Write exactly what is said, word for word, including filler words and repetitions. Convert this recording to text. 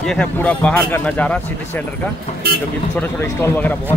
ये है पूरा बाहर का नज़ारा सिटी सेंटर का, जो कि छोटा छोटा स्टॉल वगैरह बहुत।